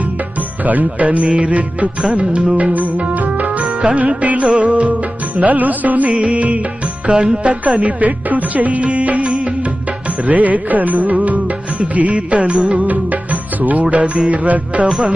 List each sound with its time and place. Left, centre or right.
0.6 s music: right
3.8 s music: right
5.4 s music: right
6.1 s music: right
7.8 s music: right
13.8 s music: right